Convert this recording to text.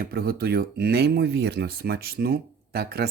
Приготую неймовірно смачну та красиву.